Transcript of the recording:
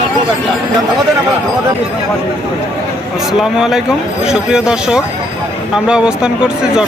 আসসালামু আলাইকুম সুপ্রিয় দর্শক, আমরা অবস্থান করছি।